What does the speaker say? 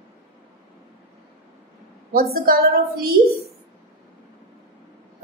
What's the color of leaf?